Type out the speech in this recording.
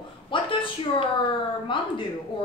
What does your mom do? Or